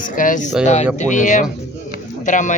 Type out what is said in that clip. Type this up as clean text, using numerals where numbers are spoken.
Та я понял, да?